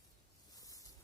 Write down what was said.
(no speech)